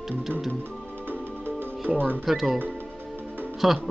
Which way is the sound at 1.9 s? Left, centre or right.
Right.